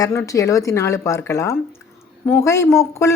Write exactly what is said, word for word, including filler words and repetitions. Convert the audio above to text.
இரநூற்றி எழுபத்தி நாலு பார்க்கலாம். முகை மொக்குள்.